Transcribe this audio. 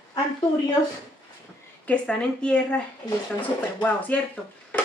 Anturios que están en tierra y están súper guau, ¿cierto?